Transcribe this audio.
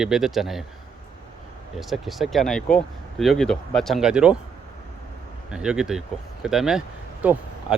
맺었잖아요. 예, 새끼 하나 있고, 또 여기도 마찬가지로, 예, 여기도 있고, 그 다음에 또.